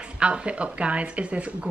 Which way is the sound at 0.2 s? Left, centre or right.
Right.